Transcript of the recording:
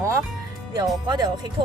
เดี๋ยวเค้กโทร